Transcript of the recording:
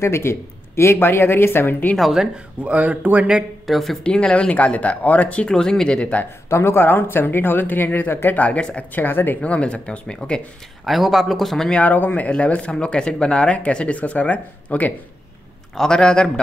हैं। देखिए एक बारी अगर ये 17,215 का लेवल निकाल देता है और अच्छी क्लोजिंग भी दे देता है तो हम लोग को अराउंड 17,300 तक के टारगेट्स अच्छे खासे देखने को मिल सकते हैं उसमें। Okay, I hope आप लोग को समझ में आ रहा होगा लेवल्स हम लोग कैसे बना रहे हैं, कैसे डिस्कस कर रहे हैं। ओके, अगर